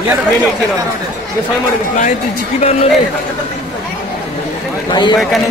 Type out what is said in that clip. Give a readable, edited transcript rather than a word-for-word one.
ନାଇଁ, ତୁ ଜିକି ପାରୁନୁ ରେ।